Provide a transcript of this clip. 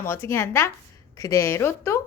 어떻게 한다? 그대로 또.